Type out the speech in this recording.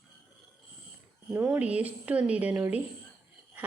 ನೋಡಿ ಎಷ್ಟೊಂದಿದೆ ನೋಡಿ.